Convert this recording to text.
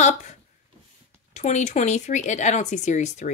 Up 2023. I don't see series 3.